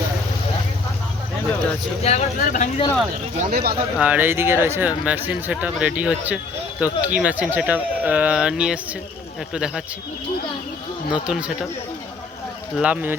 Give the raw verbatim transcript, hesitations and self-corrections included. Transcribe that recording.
দেখতে পাচ্ছ। আর এইদিকে রয়েছে machine set up ready হচ্ছে। তো কি machine set up নিয়ে এসছে একটু দেখাচ্ছি। নতুন set up, লাভ মিউজিক।